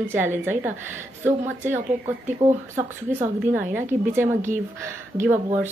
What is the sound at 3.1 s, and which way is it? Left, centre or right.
A woman's voice, centre.